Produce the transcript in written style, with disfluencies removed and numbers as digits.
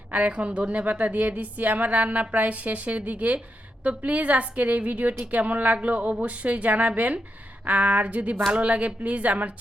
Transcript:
আর এখন ধনে পাতা দিয়ে দিচ্ছি। আমার রান্না প্রায় শেষের দিকে। তো প্লিজ আজকের এই ভিডিওটি কেমন লাগলো অবশ্যই জানাবেন। আর যদি ভালো লাগে প্লিজ আমার।